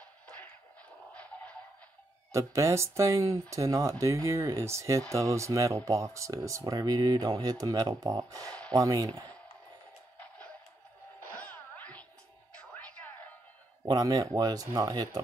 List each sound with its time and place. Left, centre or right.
1.1 s music: centre
2.3 s speech: right
11.3 s music: left
13.8 s speech: right